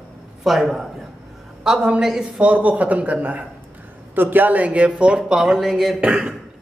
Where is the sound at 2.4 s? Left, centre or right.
Right.